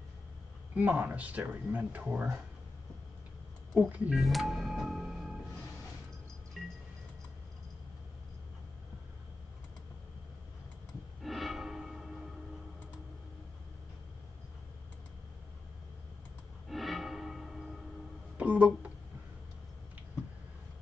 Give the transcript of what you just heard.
Monastery Mentor. Okay. Bloop.